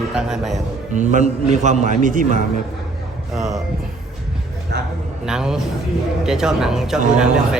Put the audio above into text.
ตั้งให้ไหมครับ มันมีความหมายมีที่มาไหม หนังแกชอบหนังชอบดูหนังเรื่องแฟ